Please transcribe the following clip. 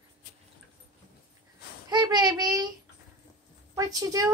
Hey, baby. What you doing?